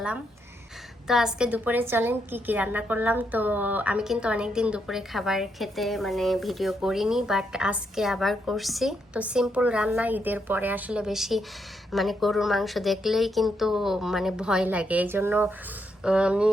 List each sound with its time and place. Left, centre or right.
1.0 s a woman's voice: centre